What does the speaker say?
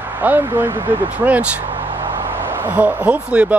I am going to dig a trench, hopefully about